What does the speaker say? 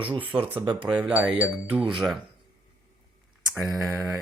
Сорт себе проявляє як дуже.